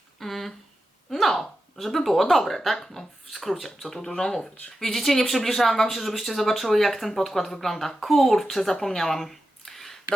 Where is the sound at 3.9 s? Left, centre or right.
Centre.